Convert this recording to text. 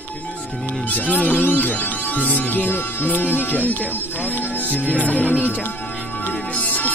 Skinny Ninja. Skinny Ninja. Skinny Ninja. Skinny Ninja. Skinny Ninja.